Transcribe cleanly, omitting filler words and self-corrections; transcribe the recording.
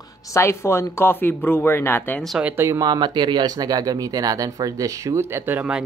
Siphon coffee brewer natin. So ito yung mga materials na gagamitin natin for this shoot. Ito naman.